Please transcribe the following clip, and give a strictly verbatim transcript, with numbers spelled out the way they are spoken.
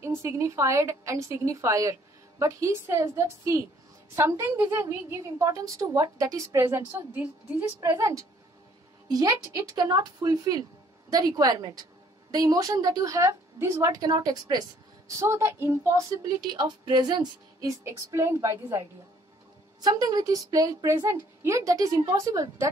In signified and signifier. But he says that, see, something this is, we give importance to what that is present. So this, this is present, yet it cannot fulfill the requirement. The emotion that you have, this word cannot express. So the impossibility of presence is explained by this idea. Something which is present, yet that is impossible. That